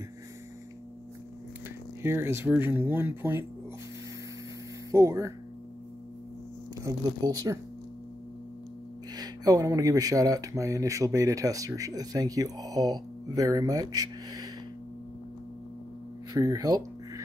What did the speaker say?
Here is version 1.4 of the Pulsor. Oh, and I want to give a shout out to my initial beta testers. Thank you all very much for your help.